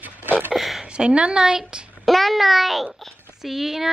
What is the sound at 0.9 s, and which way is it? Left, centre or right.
Speech, right.